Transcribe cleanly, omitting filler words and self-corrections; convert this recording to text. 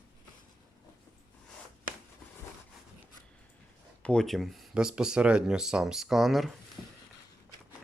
Потім безпосередньо сам сканер.